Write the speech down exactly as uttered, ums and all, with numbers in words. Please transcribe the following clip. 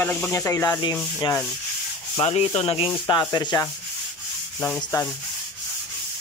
Balagbag niya sa ilalim. Yan. Bali ito, naging stopper siya ng stand.